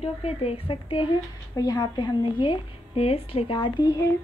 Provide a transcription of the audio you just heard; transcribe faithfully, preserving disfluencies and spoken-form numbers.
पे देख सकते हैं। और यहाँ पे हमने ये लेस लगा दी है।